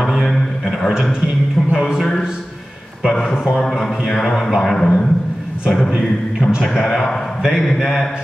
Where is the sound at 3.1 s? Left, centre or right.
Centre.